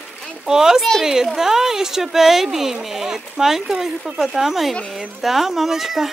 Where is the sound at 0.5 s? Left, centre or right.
Centre.